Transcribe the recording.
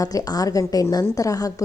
ರಾತ್ರಿ 6 ಗಂಟೆ ನಂತರ ಹಾಕ್ಬೋದು.